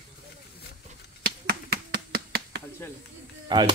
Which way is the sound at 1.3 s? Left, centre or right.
Right.